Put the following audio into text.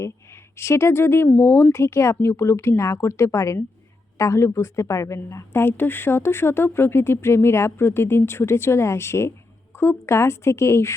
সেটা যদি মন থেকে আপনি উপলব্ধি না করতে পারেন, তাহলে বুঝতে পারবেন না। তাই তো শত শত প্রকৃতি প্রেমীরা প্রতিদিন ছুটে চলে আসে খুব কাছ থেকে এই।